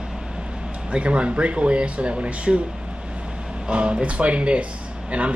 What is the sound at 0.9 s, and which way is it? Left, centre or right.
Speech, right.